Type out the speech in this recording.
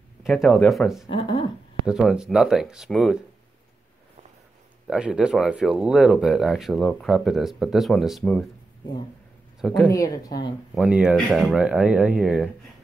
Can't tell the difference. Uh-uh. This one's nothing. Smooth. Actually, this one I feel a little bit, actually, a little crepitous, but this one is smooth. Yeah. So good. One knee at a time. One knee at a time, right? I hear you.